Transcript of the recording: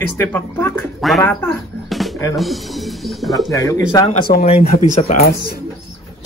Este pakpak, barata. Ayan o. Anak niya. Yung isang aswang line natin sa taas.